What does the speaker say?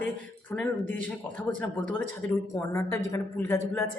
ফোনে দিদির সঙ্গে কথা বলছিলাম, বলতে বলতে ছাদের ওই কর্নারটা যেখানে ফুল গাছগুলো আছে।